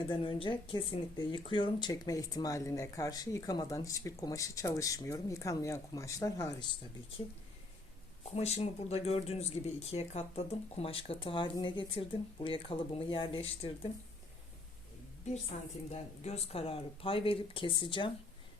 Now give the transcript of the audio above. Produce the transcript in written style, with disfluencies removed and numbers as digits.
Önce kesinlikle yıkıyorum, çekme ihtimaline karşı. Yıkamadan hiçbir kumaşı çalışmıyorum. Yıkanmayan kumaşlar hariç tabii ki. Kumaşımı burada gördüğünüz gibi ikiye katladım. Kumaş katı haline getirdim. Buraya kalıbımı yerleştirdim. 1 santimden göz kararı pay verip keseceğim.